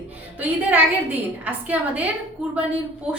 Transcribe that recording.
তো ঈদের আগের দিন আজকে আমাদের কুরবানির।